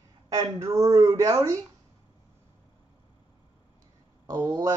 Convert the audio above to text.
And Drew Doughty.